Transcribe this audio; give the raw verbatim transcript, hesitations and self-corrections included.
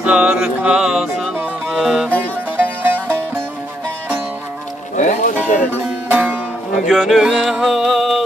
Mezar kazıldı. Gönüle.